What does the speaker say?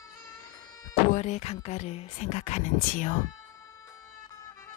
9월의 강가를 생각하는지요.